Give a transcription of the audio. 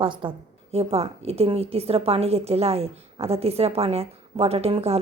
असतात. हे पहा, इथे मी तिसरं पाणी घेतलेलं आहे. आता तिसऱ्या पाण्यात बटाटे मी घालून.